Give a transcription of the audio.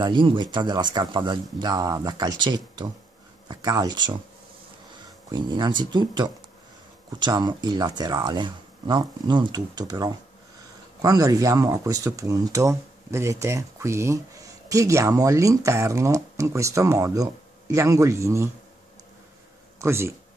Linguetta della scarpa da calcetto, da calcio. Quindi innanzitutto cuciamo il laterale, no? Non tutto però. Quando arriviamo a questo punto, vedete qui, pieghiamo all'interno in questo modo gli angolini, così.